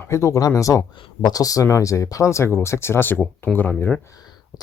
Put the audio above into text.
회독을 하면서 맞췄으면 이제 파란색으로 색칠하시고 동그라미를.